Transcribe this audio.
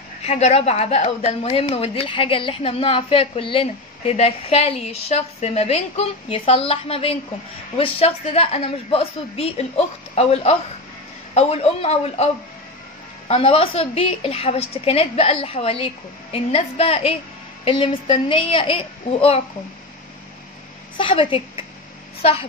حاجة رابعة بقى، وده المهم، ودي الحاجة اللي إحنا بنقع فيها كلنا، تدخلي الشخص ما بينكم يصلح ما بينكم. والشخص ده أنا مش بقصد بيه الأخت أو الأخ أو الام أو الاب، أنا بقصد بيه الحبشتكنات بقى اللي حواليكم، الناس بقى إيه اللي مستنية إيه وقوعكم، صاحبتك، صاحبك.